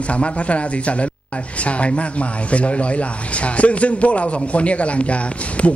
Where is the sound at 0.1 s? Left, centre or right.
Left.